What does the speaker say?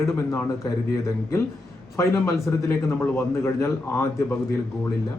നേടുമെന്നാണ് കരുതിയതെങ്കിൽ final മത്സരത്തിലേക്ക് നമ്മൾ വന്നു കഴിഞ്ഞാൽ ആദ്യ പകുതിയിൽ ഗോളില്ല.